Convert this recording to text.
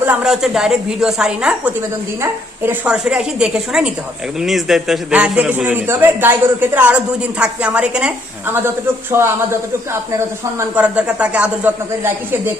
আমরা হচ্ছে direct video ছাড়ি না, প্রতিবেদন দিই না, এটা সরাসরি এসে দেখে শুনে নিতে হবে। একদম নিজ দায়িত্বে এসে দেখে শুনে বুঝে নিতে হবে। গাই গরুর ক্ষেত্রে আরো 2 দিন থাকবে আমার এখানে। আমার যতটুকু আপনার হচ্ছে সম্মান করার দরকার, তাকে আদর যত্ন করে রাখি, সে।